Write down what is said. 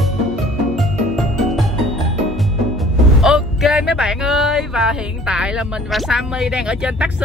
Ok mấy bạn ơi, và hiện tại là mình và Sammy đang ở trên taxi.